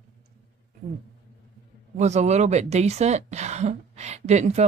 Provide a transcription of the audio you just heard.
Was a little bit decent. Didn't feel